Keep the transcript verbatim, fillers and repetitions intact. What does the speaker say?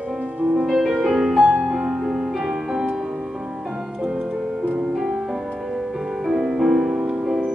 (no speech)